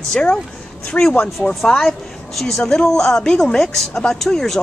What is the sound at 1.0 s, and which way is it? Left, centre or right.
Speech, left.